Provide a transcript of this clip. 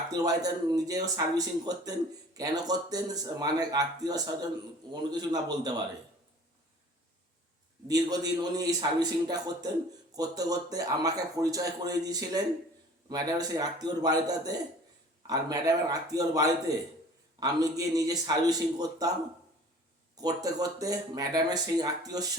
আত্মীয় বাড়িতে নিজেও সার্ভিসিং করতেন। কেন করতেন মানে আত্মীয় স্বজন কোনো কিছু না বলতে পারে। দীর্ঘদিন উনি এই সার্ভিসিংটা করতেন। করতে করতে আমাকে পরিচয় করে দিয়েছিলেন ম্যাডামের সেই আত্মীয়র বাড়িটাতে। আর ম্যাডামের আত্মীয়র বাড়িতে আমি গিয়ে নিজে সার্ভিসিং করতাম। করতে করতে ম্যাডামের সেই আত্মীয়র।